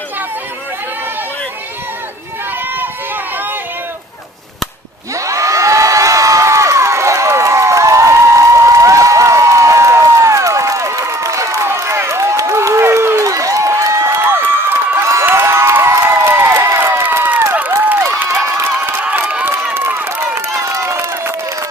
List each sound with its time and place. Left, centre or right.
5.2 s crowd: right
13.2 s a sound: right
16.1 s crowd: right
19.5 s run: right